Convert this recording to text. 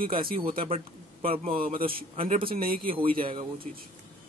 ऐसी होता है, बट मतलब 100% नहीं कि हो ही जाएगा वो चीज़।